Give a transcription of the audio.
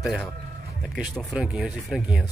Terra. Aqui estão franguinhos e franguinhas.